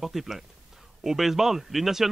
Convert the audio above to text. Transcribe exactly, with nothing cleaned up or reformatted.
Porté plainte. Au baseball, les Nationaux.